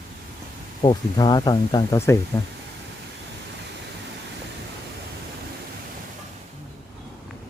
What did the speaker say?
พวกสินค้าทางการเกษตรนะ